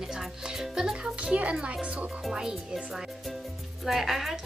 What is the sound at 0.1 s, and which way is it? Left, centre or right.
Music, centre.